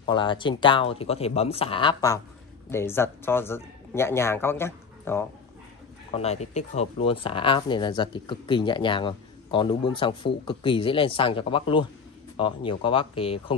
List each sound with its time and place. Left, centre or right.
0.0 s speech: centre
6.1 s speech: left